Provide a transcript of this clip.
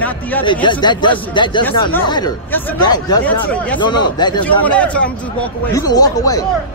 Not the other. That does not matter. Yes or no? That does not. Yes or no. That does not matter. If you don't want to answer, I'm just walk away. You can walk away.